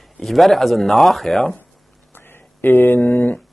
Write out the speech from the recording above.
Ich werde also nachher in